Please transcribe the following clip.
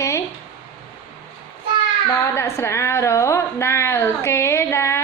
ដដាក់ស្រៈរដើរគេដើ។